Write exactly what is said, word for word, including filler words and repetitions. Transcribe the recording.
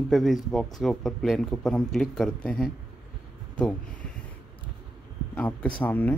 पे भी इस बॉक्स के ऊपर, प्लेन के ऊपर हम क्लिक करते हैं तो आपके सामने।